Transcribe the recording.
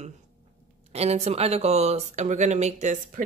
And then some other goals, and we're going to make this pretty.